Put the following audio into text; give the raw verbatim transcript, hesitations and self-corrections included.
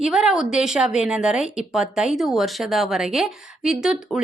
ಇವರ ಉದ್ದೇಶವೇನೆಂದರೆ ಇಪ್ಪತ್ತೈದು ವರ್ಷದವರೆಗೆ ವಿದ್ಯುತ್.